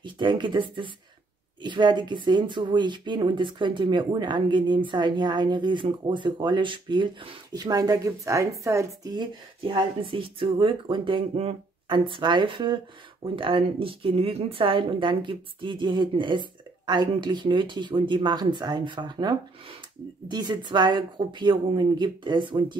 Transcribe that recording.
Ich denke, dass das, ich werde gesehen, so wo ich bin, und es könnte mir unangenehm sein, hier eine riesengroße Rolle spielt. Ich meine, da gibt's einerseits die, die halten sich zurück und denken an Zweifel und an nicht genügend sein. Und dann gibt's die, die hätten es eigentlich nötig und die machen's einfach, ne? Diese zwei Gruppierungen gibt es und die